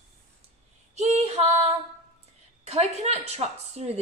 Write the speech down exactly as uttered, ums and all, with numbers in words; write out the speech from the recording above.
Hee-haw! Coconut trots through the